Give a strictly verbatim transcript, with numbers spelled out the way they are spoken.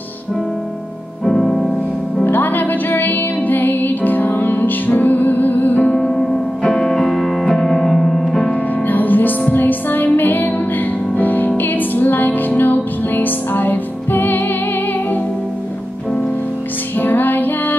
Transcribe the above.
But I never dreamed they'd come true. Now this place I'm in, it's like no place I've been. 'Cause here I am.